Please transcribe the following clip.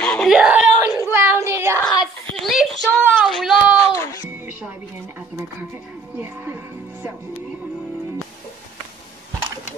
Not ungrounded us! Leave Sora alone! Shall I begin at the red carpet? Yes, please. So.